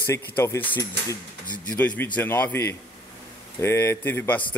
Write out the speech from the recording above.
Sei que talvez de 2019 teve bastante.